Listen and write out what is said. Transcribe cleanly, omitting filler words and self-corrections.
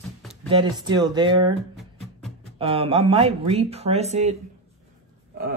That is still there. I might repress it.